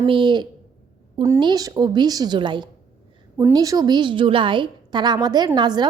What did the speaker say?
আমি 19 ও 20 জুলাই, 19 ও 20 জুলাই তারা আমাদের নাজরান।